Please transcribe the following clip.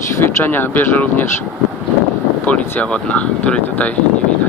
W ćwiczeniach bierze również policja wodna, której tutaj nie widać.